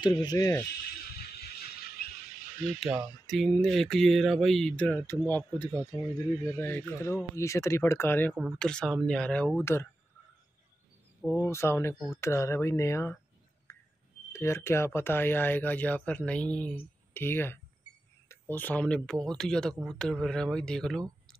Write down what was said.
फिर रहे हैं। ये क्या तीन, एक ये रहा भाई इधर, तुम आपको दिखाता हूँ, इधर भी फिर रहा है एक। चलो ये छतरी फड़का रहे हैं, कबूतर सामने आ रहा है, वो उधर वो सामने कबूतर आ रहा है भाई नया। तो यार क्या पता ये आएगा या फिर नहीं, ठीक है। वो सामने बहुत ही ज़्यादा कबूतर फिर रहे हैं भाई, देख लो।